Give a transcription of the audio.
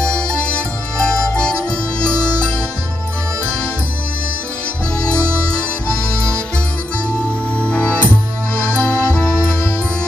(no speech)